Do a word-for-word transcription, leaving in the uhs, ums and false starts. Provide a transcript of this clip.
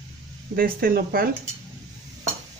de este nopal.